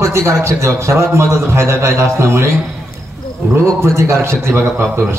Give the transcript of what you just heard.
प्रतिकारक शक्ती, सर्वात महत्त्वाचा फायदा काय आसनामुळे रोग प्रतिकारक शक्ती बघा प्राप्त होऊ.